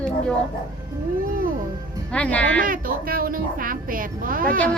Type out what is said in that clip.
อยู่ โอ้ นั่นนะ บ่มาโตเก่า 138 บ่ ก็จัง